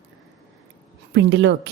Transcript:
పిండిలోకి.